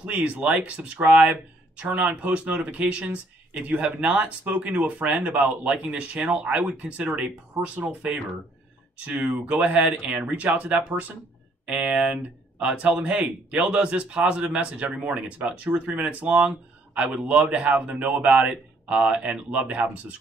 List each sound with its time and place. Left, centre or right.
0.0 s speech: right